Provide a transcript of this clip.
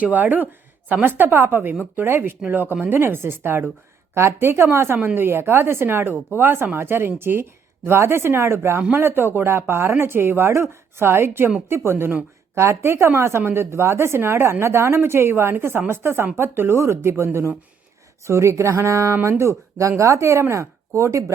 వాడు సమస్త పాప విముక్తుడై విష్ణులోకమందు నివసిస్తాడు. కార్తీక మాసమందు ఏకాదశి నాడు ఉపవాసమాచరించి ద్వాదశి నాడు బ్రాహ్మణులతో కూడా పారణ చేయువాడు సాయుజ్యముక్తి పొందును. కార్తీక మాసమందు ద్వాదశి నాడు అన్నదానము చేయువానికి సమస్త సంపత్తులు వృద్ధి పొందును. సూర్యగ్రహణమందు గంగాతీరమున కోటి.